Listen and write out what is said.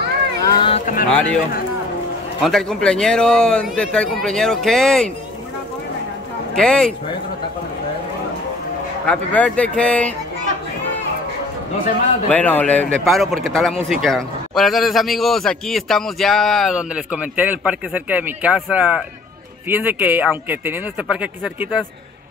Mario. ¿Dónde está el cumpleañero? ¿Dónde está el cumpleañero? Kane. Kane. Happy birthday, Kane. Bueno, le paro porque está la música. Buenas tardes, amigos. Aquí estamos ya donde les comenté, en el parque cerca de mi casa. Fíjense que aunque teniendo este parque aquí cerquitas,